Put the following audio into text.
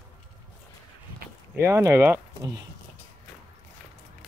Yeah, I know that.